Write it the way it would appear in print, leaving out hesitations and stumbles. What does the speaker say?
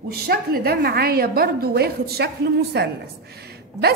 والشكل ده معايا برضو واخد شكل مثلث. بس.